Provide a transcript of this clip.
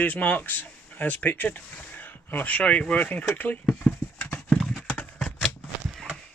Marks as pictured, and I'll show you it working quickly.